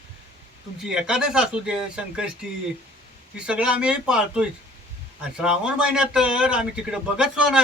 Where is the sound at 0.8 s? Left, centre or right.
Centre.